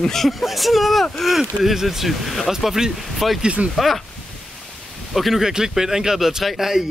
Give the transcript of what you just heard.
Sådan noget der. Det er helt sindssygt. Også bare fordi folk de er sådan, ah! Okay, nu kan jeg clickbait angrebet af 3.